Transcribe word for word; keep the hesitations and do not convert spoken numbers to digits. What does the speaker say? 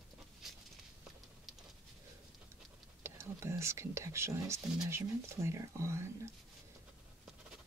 To help us contextualize the measurements later on.